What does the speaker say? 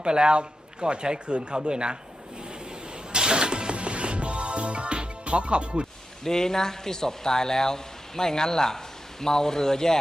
ไปแล้วก็ใช้คืนเขาด้วยนะ ขอขอบคุณ ดีนะที่ศพตายแล้ว ไม่งั้นล่ะ เมาเรือแย่